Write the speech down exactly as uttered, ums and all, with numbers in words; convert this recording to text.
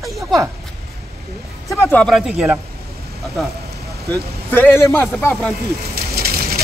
Il y a quoi? C'est pas toi apprenti qui est là. Attends, c'est élément, c'est pas apprenti.